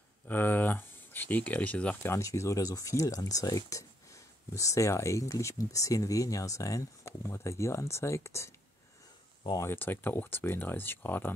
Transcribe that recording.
Verstehe ich ehrlich gesagt ja nicht, wieso der so viel anzeigt. Müsste ja eigentlich ein bisschen weniger sein. Gucken, was er hier anzeigt. Oh, hier zeigt er auch 32 Grad an.